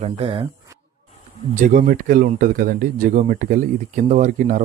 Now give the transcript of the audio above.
అంటే జగోమెటికల్ ఉంటుంది కదండి, జగోమెటికల్ ఇది కింద వరకు.